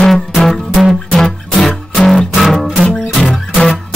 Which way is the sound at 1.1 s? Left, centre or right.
Centre.